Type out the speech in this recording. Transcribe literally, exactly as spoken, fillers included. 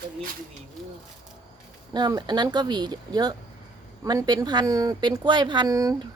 มีกี่หวีไม่รู้ นะอันนั้นก็หวีเยอะ มันเป็นพันธุ์เป็นกล้วยพันธุ์